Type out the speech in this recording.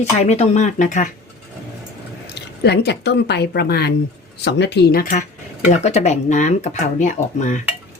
ที่ใช้ไม่ต้องมากนะคะ หลังจากต้มไปประมาณ 2 นาทีนะคะ เราก็จะแบ่งน้ำกะเพราเนี่ยออกมา